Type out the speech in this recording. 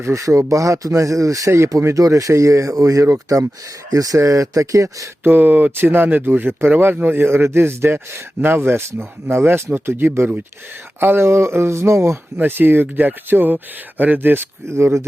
Що багато ще є помідори, ще є огірок там і все таке, то ціна не дуже. Переважно редис йде на весну. На весну тоді беруть. Але знову насію як цього редис.